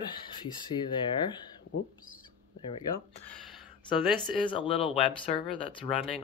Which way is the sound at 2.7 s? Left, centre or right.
Centre.